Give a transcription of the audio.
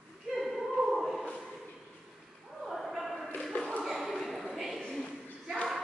Good boy. Oh, I forgot where we go. Oh, yeah, here we go. Okay. Jump.